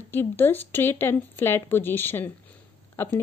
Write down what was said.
Keep the straight and flat position. अपने।